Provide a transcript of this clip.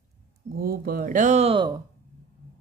घुबड.